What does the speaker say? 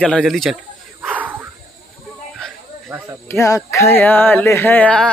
चल रहा है, जल्दी चल। क्या ख्याल है।